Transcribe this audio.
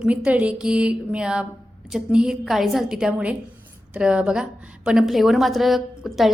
मी तळली की चटणी ही काळी झाली त्यामुळे. तर बघा, पण फ्लेवर मात्र तळल्या.